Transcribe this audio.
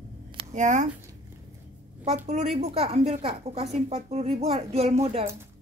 Ya. 40.000 Kak, ambil Kak. Aku kasih 40.000 jual modal.